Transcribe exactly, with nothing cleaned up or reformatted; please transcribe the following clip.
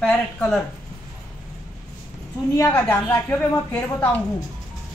Parrot colour. चुनिया का ध्यान रखियो बे, मैं फिर बताऊं हूँ।